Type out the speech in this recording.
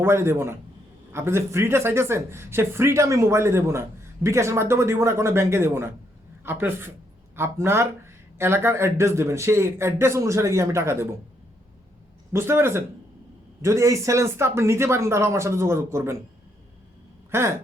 মোবাইলে দেবো না। আপনি যে ফ্রিটা চাইতেছেন সে ফ্রিটা আমি মোবাইলে দেবো না, বিকাশের মাধ্যমে দিব না, কোনো ব্যাংকে দেবো না। আপনার আপনার এলাকার অ্যাড্রেস দেবেন, সেই অ্যাড্রেস অনুসারে গিয়ে আমি টাকা দেবো। বুঝতে পেরেছেন? যদি এই চ্যালেঞ্জটা আপনি নিতে পারেন তাহলে আমার সাথে যোগাযোগ করবেন। হ্যাঁ।